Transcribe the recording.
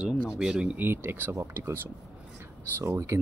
Zoom. Now we are doing 8x of optical zoom. So you can